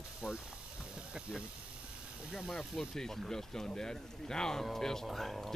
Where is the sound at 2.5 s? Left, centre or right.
Centre.